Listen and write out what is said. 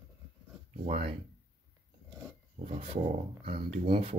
y over 4, and the 1 4.